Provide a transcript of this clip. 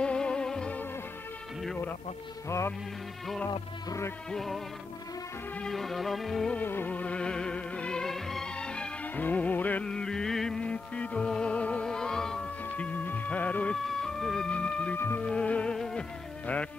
Fiora passando labbra e cuore, fiora l'amore, pure limpido, sincero e semplice, è.